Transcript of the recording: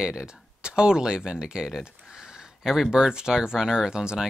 Totally vindicated. Every bird photographer on earth owns an